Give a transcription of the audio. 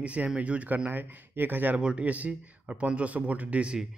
इसे हमें यूज करना है 1000 वोल्ट AC और 1500 वोल्ट DC।